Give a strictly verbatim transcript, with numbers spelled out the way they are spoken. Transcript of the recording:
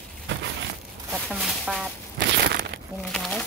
Ke tempat ini guys.